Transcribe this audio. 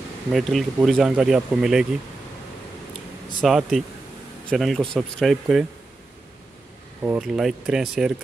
Material की पूरी जानकारी आपको मिलेगी। साथ ही चैनल को सब्सक्राइब करें और लाइक करें, शेयर करें।